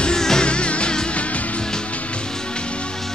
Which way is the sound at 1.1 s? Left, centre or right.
Left.